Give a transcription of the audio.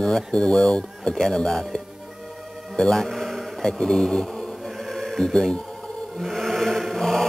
The rest of the world, forget about it. Relax, take it easy, and dream.